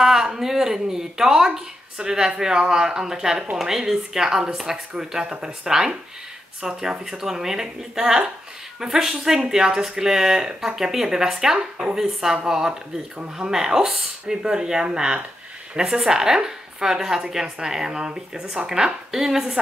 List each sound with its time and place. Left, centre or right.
0.0 s a woman's voice: centre